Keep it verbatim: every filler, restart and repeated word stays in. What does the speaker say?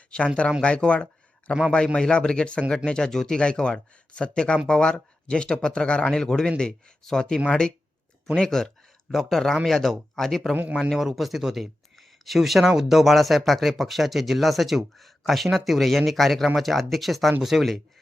शांताराम गायकवाड, रमाबाई महिला ब्रिगेड संघटनेच्या ज्योती गायकवाड, सत्यकाम पवार, ज्येष्ठ पत्रकार अनिल घोडविंदे, स्वाती महाडिक पुणेकर, डॉक्टर राम यादव आदी प्रमुख मान्यवर उपस्थित होते. शिवसेना उद्धव बाळासाहेब ठाकरे पक्षाचे जिल्हा सचिव काशीनाथ तिवरे यांनी कार्यक्रमाचे अध्यक्षस्थान भूषवले.